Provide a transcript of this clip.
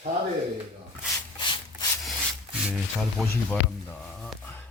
4대가. 네, 잘 보시기 바랍니다.